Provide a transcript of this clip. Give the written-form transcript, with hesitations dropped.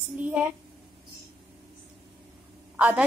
ली है, आधा।